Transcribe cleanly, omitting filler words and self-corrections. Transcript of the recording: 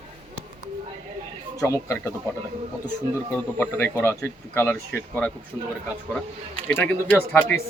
চমৎকার একটা দোপাট্টা দেখেন, কত সুন্দর করে দোপাট্টাটাই করা আছে, একটু কালার শেড করা, খুব সুন্দর করে কাজ করা। এটা কিন্তু জাস্ট 30।